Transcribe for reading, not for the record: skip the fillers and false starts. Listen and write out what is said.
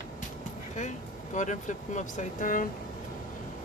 Okay, go ahead and flip them upside down.